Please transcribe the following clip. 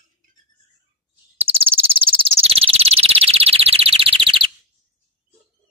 (no speech)